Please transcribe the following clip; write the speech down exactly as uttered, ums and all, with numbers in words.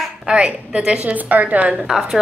All right, the dishes are done. After